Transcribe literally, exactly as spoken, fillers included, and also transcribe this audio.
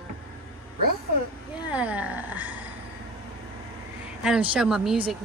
Right. Yeah. I don't show my music.